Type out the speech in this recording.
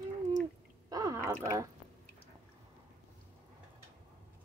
Baba.